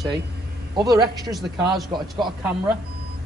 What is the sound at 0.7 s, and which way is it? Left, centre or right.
Speech, centre.